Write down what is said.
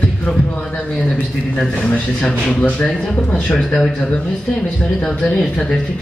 ვფიქრობ, რომ ადამიანების დიდი ნაწილი მაშინ საგრძნობლად დაიძაბა, მათ შორის დავიძაბე მეც და იმის მერე დავწერე ერთადერთი.